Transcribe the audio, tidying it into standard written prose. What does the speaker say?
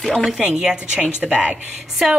The only thing, you have to change the bag. So